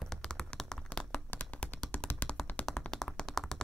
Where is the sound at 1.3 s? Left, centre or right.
Left.